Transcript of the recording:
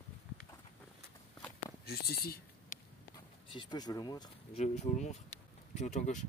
Juste ici. Si je peux, je vous le montre. Je vous le montre. Clignotant gauche.